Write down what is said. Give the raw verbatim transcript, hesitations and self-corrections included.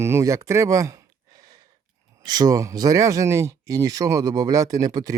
Ну, як треба, що заряджений і нічого додати не потрібно.